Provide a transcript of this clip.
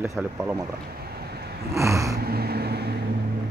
Le salió paloma atrás.